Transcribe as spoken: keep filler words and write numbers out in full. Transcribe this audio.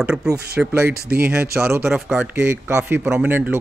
Waterproof strip lights दी हैं चारों तरफ काट के, काफ़ी प्रोमिनेंट लुक।